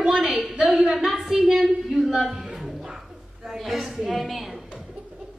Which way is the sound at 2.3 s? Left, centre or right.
Centre.